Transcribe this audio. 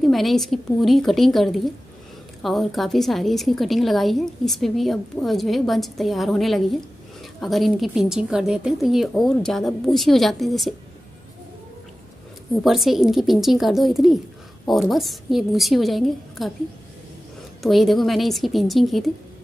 मैंने इसकी पूरी कटिंग कर दी है और काफ़ी सारी इसकी कटिंग लगाई है। इस पर भी अब जो है बंच तैयार होने लगी है। अगर इनकी पिंचिंग कर देते हैं तो ये और ज़्यादा बूशी हो जाते हैं। जैसे ऊपर से इनकी पिंचिंग कर दो इतनी और बस ये बूशी हो जाएंगे काफ़ी। तो ये देखो मैंने इसकी पिंचिंग की थी।